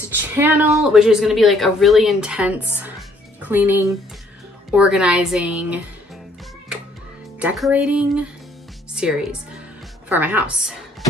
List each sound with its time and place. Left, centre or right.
0.1 s speech: centre
7.3 s speech: centre